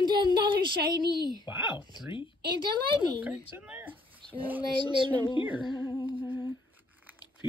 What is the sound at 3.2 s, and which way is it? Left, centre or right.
Speech, centre.